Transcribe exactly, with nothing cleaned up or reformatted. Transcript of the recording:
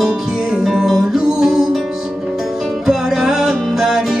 Quiero luz para andar.